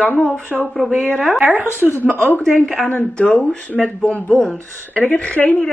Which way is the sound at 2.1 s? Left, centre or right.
Left.